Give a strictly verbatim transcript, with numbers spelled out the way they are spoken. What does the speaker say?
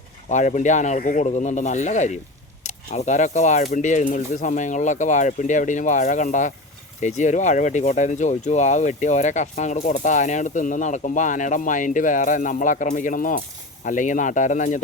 വാഴപ്പിണ്ടി ആനകൾക്ക് കൊടുക്കുന്നുണ്ട്. നല്ല കാര്യം. ആൾക്കാരൊക്കെ വാഴപ്പിണ്ടി എഴുന്നള്ളിപ്പ് സമയങ്ങളിലൊക്കെ വാഴപ്പിണ്ടി എവിടെയെങ്കിലും വാഴ കണ്ടാൽ ചേച്ചി ഒരു വാഴ വെട്ടിക്കോട്ടെ എന്ന് ചോദിച്ചു. ആ വെട്ടി ഓരോ കഷ്ണം അങ്ങോട്ട് കൊടുത്താൽ ആന അങ്ങോട്ട് തിന്ന് നടക്കുമ്പോൾ ആനയുടെ മൈൻഡ് വേറെ, നമ്മളാക്രമിക്കണമെന്നോ അല്ലെങ്കിൽ നാട്ടുകാരെ നെഞ്ഞത്ത്.